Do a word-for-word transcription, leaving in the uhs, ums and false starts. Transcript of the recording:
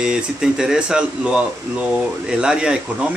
Eh, si te interesa lo, lo, el área económica,